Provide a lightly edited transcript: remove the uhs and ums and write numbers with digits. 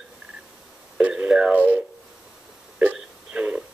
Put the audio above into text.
Is now, it's you.